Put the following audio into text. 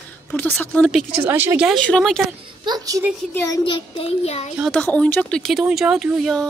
Burada saklanıp bekleyeceğiz. Ayşe gel şurama gel. Bak şuradaki oyuncakları ya. Ya daha oyuncak diyor. Kedi oyuncağı diyor ya.